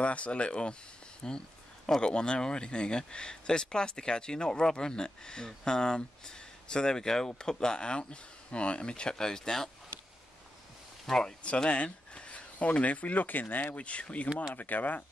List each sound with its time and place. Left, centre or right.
0.0 s speech: left; by 9.7 s centre
11.1 s speech: centre
11.4 s speech: left
13.7 s speech: left
14.5 s speech: left